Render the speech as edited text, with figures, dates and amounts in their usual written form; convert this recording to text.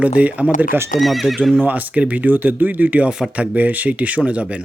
দিই, আমাদের কাস্টমারদের জন্য আজকের ভিডিওতে দুইটি অফার থাকবে, সেইটি শুনে যাবেন।